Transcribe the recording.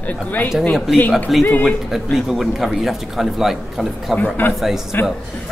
A great I don't think a bleeper wouldn't cover it. You'd have to kind of cover up my face as well.